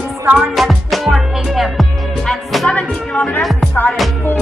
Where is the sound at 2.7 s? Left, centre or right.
Centre.